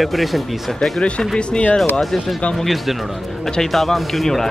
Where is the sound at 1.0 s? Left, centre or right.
Left.